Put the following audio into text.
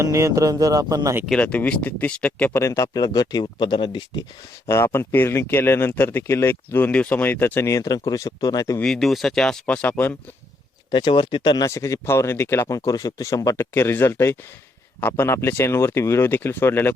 नियंत्रण जर आपण नाही केलं तर 20 ते 30 टक्क्यापर्यंत आपल्याला घट ही उत्पादनात दिसते. आपण पेरणी केल्यानंतर देखील 1-2 दिवसामध्ये त्याचं नियंत्रण करू शकतो, नाही तर 20 दिवसाच्या आसपास आपण त्याच्यावरती तणनाशकाची फवारणी देखील आपण करू शकतो. 100% रिझल्ट आहे. आपण आपल्या चॅनलवरती व्हिडिओ देखील सोडलेला आहे.